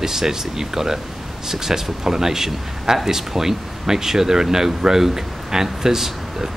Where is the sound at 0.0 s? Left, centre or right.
Centre.